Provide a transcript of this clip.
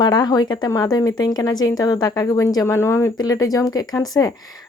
ᱵᱟᱲᱟ ᱦᱩᱭ ᱠᱟᱛᱮ ᱢᱟ ᱫᱚᱭ ᱢᱤᱛᱟᱹᱧ ᱠᱟᱱᱟ ᱡᱮ ᱤᱧ ᱫᱚ ᱟᱫᱚ ᱫᱟᱠᱟ ᱜᱮ ᱵᱟᱹᱧ ᱡᱚᱢᱟ, ᱱᱚᱣᱟ ᱢᱤᱫ ᱯᱞᱮᱴ ᱮ ᱡᱚᱢ ᱠᱮᱫ ᱠᱷᱟᱱ ᱥᱮ᱾